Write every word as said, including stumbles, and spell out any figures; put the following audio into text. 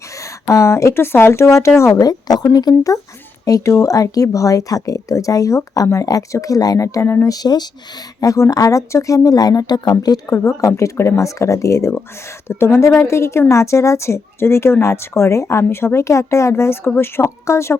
একটু salt water হবে তখনই কিন্তু একটু আর কি ভয় থাকে। তো যাই হোক, আমার এক চোখে লাইনার টানানো শেষ, এখন আর এক চোখে আমি লাইনারটা কমপ্লিট করব, কমপ্লিট করে মাস্কারা দিয়ে দেবো। তো তোমাদের বাড়িতে কি কেউ নাচের আছে? যদি কেউ নাচ করে, আমি সবাইকে একটাই অ্যাডভাইস করবো, সকাল সকাল।